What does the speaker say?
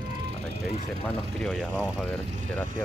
Aquí dice Manos Criollas, vamos a ver si será cierto.